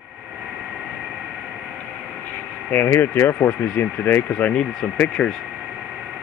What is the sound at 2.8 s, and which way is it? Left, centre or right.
Speech, left.